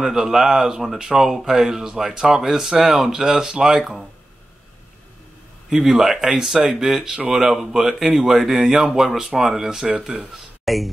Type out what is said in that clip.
Of the lives when the troll page was like talking, it sound just like him. He be like, hey, say bitch, or whatever. But anyway, then YoungBoy responded and said this. Hey,